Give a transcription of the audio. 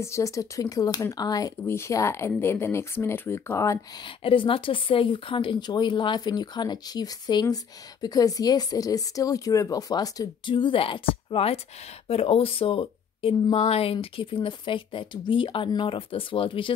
It's just a twinkle of an eye, we here, and then the next minute we're gone. It is not to say you can't enjoy life and you can't achieve things, because yes, it is still durable for us to do that, right? But also in mind, keeping the fact that we are not of this world. We just